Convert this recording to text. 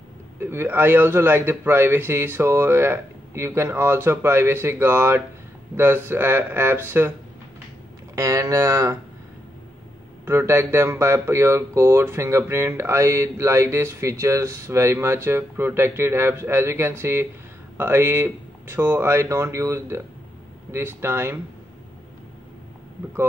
I also like the privacy, so you can also privacy guard the apps and protect them by your code, fingerprint. I like these features very much. Protected apps, as you can see, I don't use this time because.